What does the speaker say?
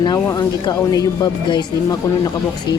Nawa ang gikaon ni Yubab, guys, lima kuno nakabuok.